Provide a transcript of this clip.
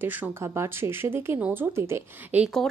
সংখ্যা বাড়ছে সেদিকে নজর দিতে এই।